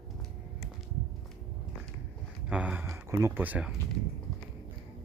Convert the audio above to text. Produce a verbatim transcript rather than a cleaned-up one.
아, 골목 보세요.